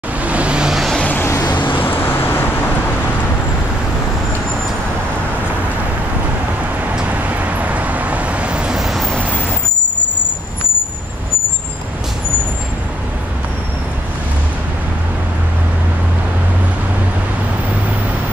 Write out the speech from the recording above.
(no speech)